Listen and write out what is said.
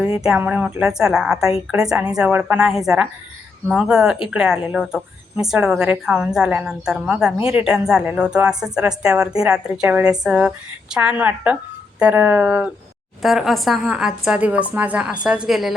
त्यामुळे म्हटलं चला आता इकडेच आणि जवळ पण आहे जरा, मग इकडे आलेलो होतो. मिसळ वगैरे खाऊन झाल्यानंतर मग आम्ही रिटर्न झालेलो होतो. असंच रस्त्यावरती रात्रीच्या वेळेस छान वाटतं. तर असा हा आजचा दिवस माझा असाच गेलेला.